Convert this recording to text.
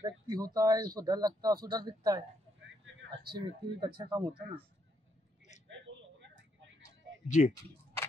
व्यक्ति होता है उसको डर लगता है, उसको डर दिखता है। अच्छे व्यक्ति तो अच्छा काम होता है ना। जी।